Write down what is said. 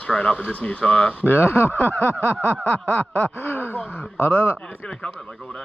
Straight up with this new tyre. Yeah. I don't know. You're just gonna cup it like all day.